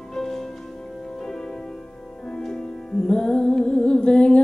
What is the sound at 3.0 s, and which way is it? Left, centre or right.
Music, left.